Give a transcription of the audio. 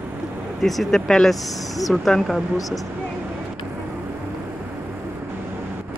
This is the palace, Sultan Qaboos.